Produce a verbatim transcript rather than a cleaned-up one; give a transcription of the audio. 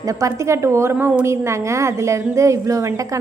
இந்த பருத்திக்காட்டு ஓரமாக ஊனியிருந்தாங்க. அதுலேருந்து இவ்வளோ வெண்டைக்காய்.